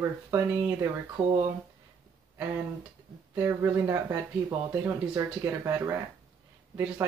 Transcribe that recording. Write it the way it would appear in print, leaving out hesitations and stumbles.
Were funny, they were cool, and they're really not bad people. They don't deserve to get a bad rap. They just like